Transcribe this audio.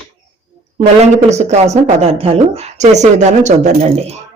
ముల్లంగి పులుసుకు కావాల్సిన పదార్థాలు చేసే విధానం చూద్దాం రండి.